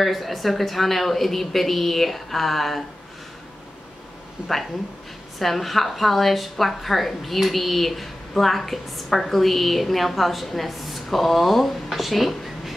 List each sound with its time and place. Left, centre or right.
0.0 s a woman's voice: centre
4.4 s speech: right
5.4 s a woman's voice: centre